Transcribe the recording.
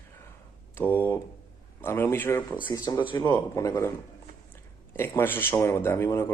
তো আমার মিশরের সিস্টেমটা ছিল, মনে করেন এক মাসের সময়ের মধ্যে আমি মনে করেন।